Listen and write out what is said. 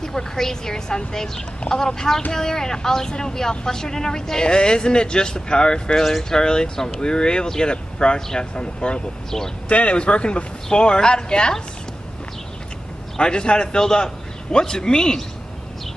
Think we're crazy or something. A little power failure and all of a sudden we'll be all flustered and everything. Isn't it just a power failure, Charlie? We were able to get a broadcast on the portable before. Dan, it was working before. Out of gas? I just had it filled up. What's it mean?